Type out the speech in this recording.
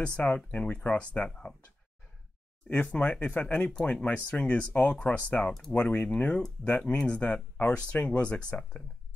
This out and we cross that out. If at any point my string is all crossed out, what do we knew? That means that our string was accepted.